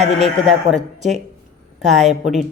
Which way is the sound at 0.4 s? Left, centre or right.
Right.